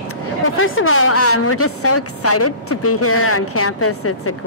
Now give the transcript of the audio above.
Well, first of all, we're just so excited to be here on campus. It's a